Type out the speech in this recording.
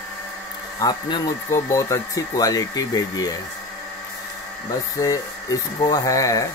आपने मुझको बहुत अच्छी क्वालिटी भेजी है। बस इसको है।